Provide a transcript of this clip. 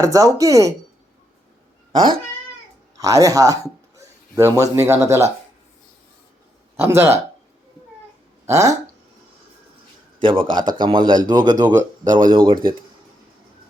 अरे जाऊ की. हा, अरे हा दमच निघा ना त्याला. थांब जरा. हा, ते बघ आता कमाल झाली, दोघं दोघं दरवाजा उघडतेत.